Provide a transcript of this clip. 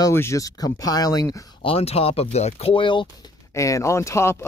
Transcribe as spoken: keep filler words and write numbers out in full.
Is just compiling on top of the coil and on top